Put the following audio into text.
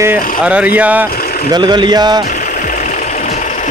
Araria, Galgalia.